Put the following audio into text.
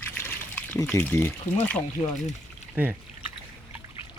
ที่ถืกดี คือเมื่อสองเทื่อนี่ เด้